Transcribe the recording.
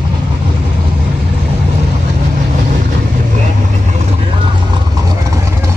Welcome to GuildCare. We're glad to have